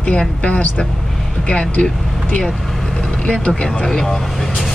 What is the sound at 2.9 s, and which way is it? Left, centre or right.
Vehicle, centre.